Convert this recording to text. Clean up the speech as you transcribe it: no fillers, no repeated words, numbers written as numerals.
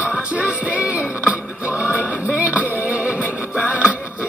Just maybe we can make it right.